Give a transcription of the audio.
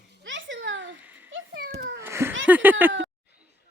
Весело! Весело! Весело!